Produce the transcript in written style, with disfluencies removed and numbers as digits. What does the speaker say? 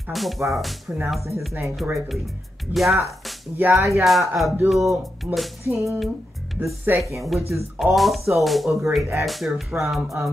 I hope I'm pronouncing his name correctly. Yahya Abdul-Mateen II, which is also a great actor from